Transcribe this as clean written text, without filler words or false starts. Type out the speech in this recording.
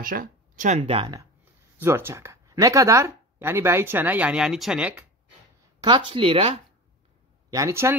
باشە، چەند دانە. زۆر چاکە. Ne kadar یعنی بایی چەنە، یعنی چەندێک. Kaç lira یعنی چەند.